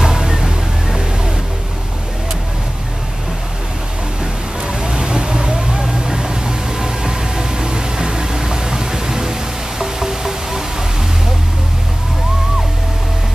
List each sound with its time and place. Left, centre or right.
0.0 s music: centre
4.2 s a sound: right
5.5 s vehicle: right